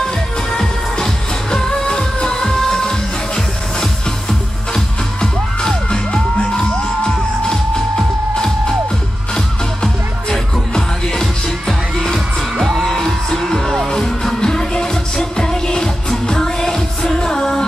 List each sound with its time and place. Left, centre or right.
0.0 s music: centre
4.3 s music: centre
10.3 s music: centre
12.5 s music: centre
12.9 s music: centre